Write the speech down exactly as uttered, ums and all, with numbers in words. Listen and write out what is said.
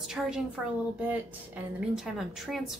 It's charging for a little bit, and in the meantime, I'm transferring.